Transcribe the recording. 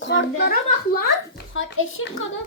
Kartlara bak lan. Ha, eşek kadar.